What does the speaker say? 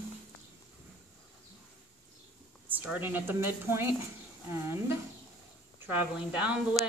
Starting at the midpoint and traveling down the